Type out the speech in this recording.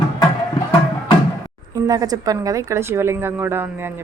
ఇందాక చెప్పాను కదా ఇక్కడ శివలింగం కూడా ఉంది అని.